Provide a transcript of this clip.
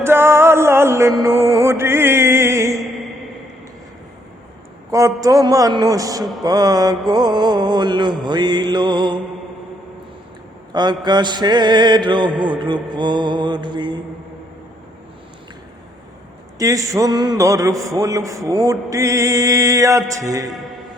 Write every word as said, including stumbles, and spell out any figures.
জালাল নুরি, কত মানুষ পাগল হইল আকাশের পরি। কি সুন্দর ফুল ফুটি আছে।